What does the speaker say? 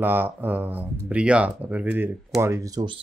La brigata per vedere quali risorse.